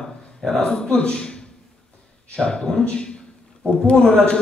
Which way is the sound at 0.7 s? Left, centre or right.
Centre.